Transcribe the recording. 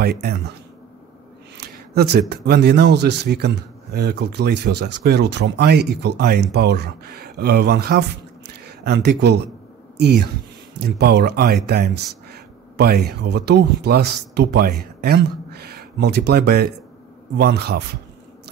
Pi n. That's it. When we know this, we can calculate further. Square root from I equal I in power 1/2 and equal e in power I times pi over 2 plus 2 pi n multiplied by 1/2.